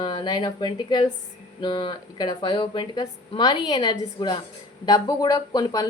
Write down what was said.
Nine of pentacles, ఇక్కడ five of pentacles, money energies కూడా, డబ్బు కూడా కొన్ని పనులు.